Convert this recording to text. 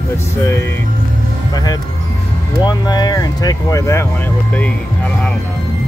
Let's see. If I had one there and take away that one, it would be, I don't know.